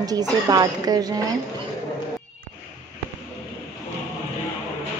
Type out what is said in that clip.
जी से बात कर रहे हैं।